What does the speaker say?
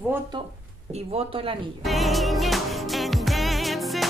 Boto y boto el anillo.